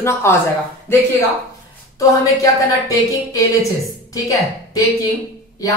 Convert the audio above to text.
आ जाएगा। देखिएगा तो हमें क्या करना, टेकिंग LHS, ठीक है, टेकिंग।